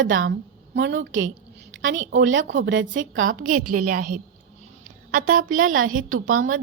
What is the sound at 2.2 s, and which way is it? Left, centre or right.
Speech, right.